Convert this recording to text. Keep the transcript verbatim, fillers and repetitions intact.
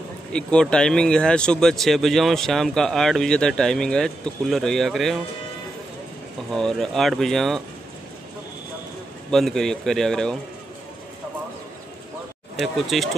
Eco timing है सुबह छः बजे शाम का आठ बजे तक टाइमिंग है, तो खुला रहा करे और आठ बजे बंद करिए करिया करे। एक कुछ।